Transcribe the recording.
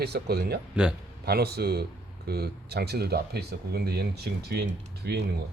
있었거든요. 네. 바노스 그 장치들도 앞에 있었고, 근데 얘는 지금 뒤에 있는 거야.